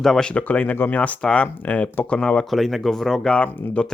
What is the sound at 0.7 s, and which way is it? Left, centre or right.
Speech, left.